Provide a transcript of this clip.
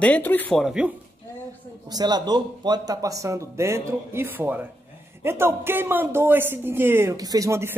Dentro e fora, viu? O selador pode estar passando dentro e fora. Então, quem mandou esse dinheiro que fez uma diferença?